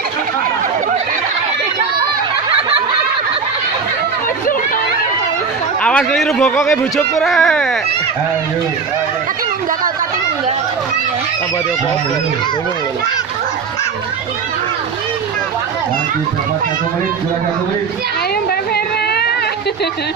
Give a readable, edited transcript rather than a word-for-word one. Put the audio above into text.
Awas keliru bokonge bojoku rek. Ayo. Kati munggah kalau kati munggah. Tambah dia apa-apa. Bingung. Lagi dapat 1 menit, kurang 1 menit. Ayo Mbak Vera.